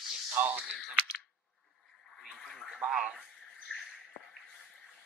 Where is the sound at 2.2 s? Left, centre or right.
Centre.